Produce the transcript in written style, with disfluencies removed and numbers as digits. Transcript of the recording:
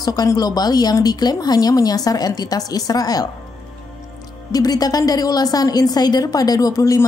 Pasokan global yang diklaim hanya menyasar entitas Israel. Diberitakan dari ulasan Insider pada 25